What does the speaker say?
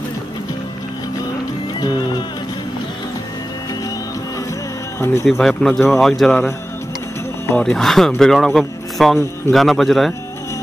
और नीतीश भाई अपना जो आग जला रहा है और यहाँ बैकग्राउंड आपका सॉन्ग गाना बज रहा है।